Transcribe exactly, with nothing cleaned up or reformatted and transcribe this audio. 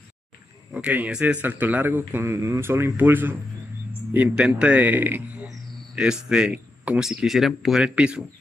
Ok, en ese salto largo con un solo impulso, intente, este, como si quisiera empujar el piso.